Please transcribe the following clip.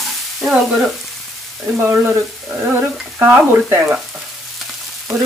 ഇനി നമുക്കൊരു ബൗളിലൊരു കാ മുറി തേങ്ങ, ഒരു